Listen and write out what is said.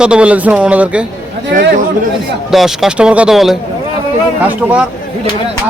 কত বলে দিচ্ছেন ওনাদেরকে? 10। কাস্টমার কত বলে? কাস্টমার।